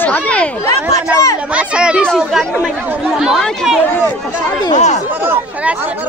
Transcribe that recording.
Hadi.